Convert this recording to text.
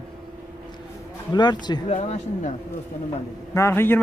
Bularchi? Bular mana shundan, просто nima deydi. Narxi.